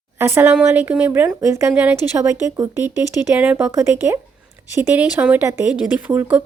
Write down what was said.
আসসালামু আলাইকুম ইমরান, welcome জানাচ্ছি সবাইকে কুকটি টেস্টি চ্যানেলের পক্ষ থেকে। শীতের এই সময়টাতে যদি ফুলকপি